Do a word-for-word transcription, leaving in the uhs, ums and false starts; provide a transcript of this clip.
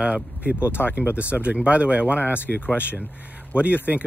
Uh, people talking about the subject. And by the way, I want to ask you a question. What do you think?